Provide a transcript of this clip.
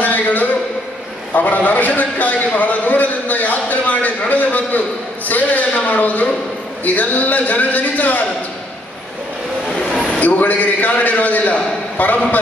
ಆರಾಧನೆಗಳು, ಅವರ ದರ್ಶನಕ್ಕಾಗಿ ಬಹಳ ದೂರದಿಂದ ಯಾತ್ರೆ ಮಾಡಿ ನಡೆದು ಬಂದು ಸೇವೆಯನ್ನು ಮಾಡುವುದು, ಇದೆಲ್ಲ ಜನಜನಿತವಾದದ್ದು. ಇವುಗಳಿಗೆ ರೆಕಾರ್ಡ್ ಇರೋದಿಲ್ಲ, ಪರಂಪರೆ.